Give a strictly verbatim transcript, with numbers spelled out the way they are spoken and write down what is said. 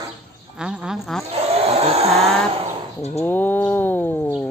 เอาเอาเอาสวัสดีครับ โอ้โห